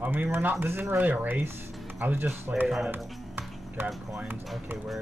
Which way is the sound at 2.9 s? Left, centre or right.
Right.